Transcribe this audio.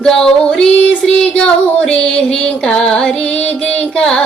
Gauri Shri Gauri హ్రీంకారీ.